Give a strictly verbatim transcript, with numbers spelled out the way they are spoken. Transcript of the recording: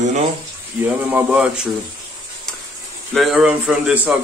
You know? Yeah, I'm in my bathroom. Later on from this, I